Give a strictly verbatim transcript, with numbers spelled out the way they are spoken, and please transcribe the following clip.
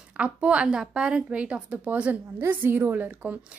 அப்போது அந்த apparent weight of the person வந்து ஜீரோவில் இருக்கும்.